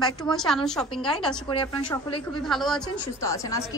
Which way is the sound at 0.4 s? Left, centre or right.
Centre.